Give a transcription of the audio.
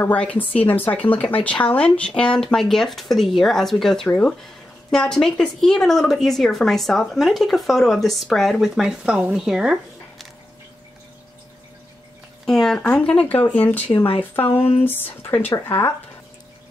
Where I can see them so I can look at my challenge and my gift for the year as we go through. Now to make this even a little bit easier for myself, I'm going to take a photo of the spread with my phone here. And I'm going to go into my phone's printer app.